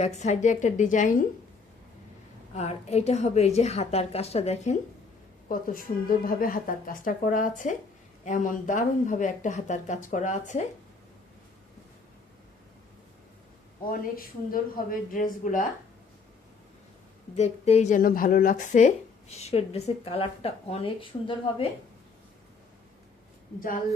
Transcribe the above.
Back সাইডে একটা design. আর এইটা হবে এই যে হাতার কাজটা দেখেন কত সুন্দরভাবে হাতার কাজটা করা আছে, এমন দারুণভাবে একটা হাতার কাজ করা আছে। অনেক সুন্দর হবে ড্রেসগুলা, দেখতেই যেন ভালো লাগছে। বিশেষ করে ড্রেসের কালারটা অনেক সুন্দর হবে। যার।